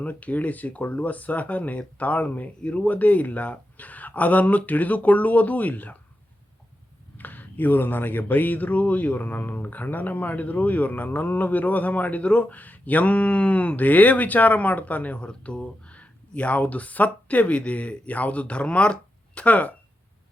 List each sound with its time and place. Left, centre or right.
0.0 s speech: left
2.6 s speech: left
2.8 s speech: left
7.2 s speech: left